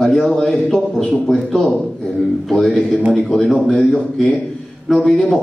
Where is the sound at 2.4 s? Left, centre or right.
Centre.